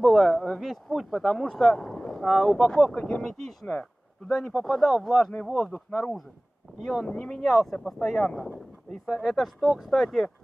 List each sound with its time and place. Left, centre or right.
0.0 s speech: centre
4.6 s speech: centre
5.9 s speech: centre
6.8 s speech: centre
7.1 s speech: centre
7.4 s speech: centre
9.0 s speech: centre